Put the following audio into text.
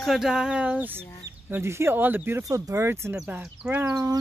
Crocodiles. Yeah. And you hear all the beautiful birds in the background.